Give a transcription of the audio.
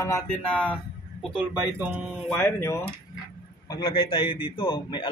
Natin na putol ba itong wire nyo, maglagay tayo dito. May